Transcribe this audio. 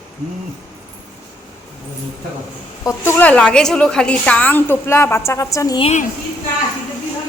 কতগুলো লাগেজ হলো খালি টাং টোপলা বাচ্চা কাচ্চা নিয়ে।